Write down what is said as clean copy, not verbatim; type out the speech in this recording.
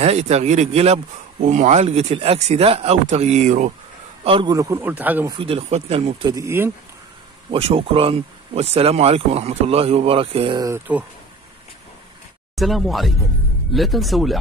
نهائي تغيير الجلب ومعالجة الأكس ده أو تغييره. أرجو أن أكون قلت حاجة مفيدة لإخواتنا المبتدئين، وشكرا، والسلام عليكم ورحمة الله وبركاته. السلام عليكم. لا تنسوا.